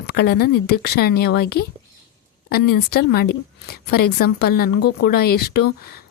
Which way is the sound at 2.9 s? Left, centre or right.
Left.